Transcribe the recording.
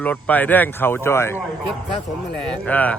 รถป้ายแดงเข่าจอย เก็บสะสมมาแหละ